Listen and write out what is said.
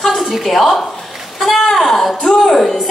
카운트 드릴게요. 하나, 둘, 셋.